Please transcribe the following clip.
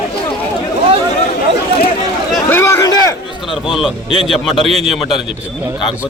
ఇస్తున్నారు ఫోన్లో ఏం చెప్పమంటారు, ఏం చేయమంటారు అని చెప్పి. కాకపోతే.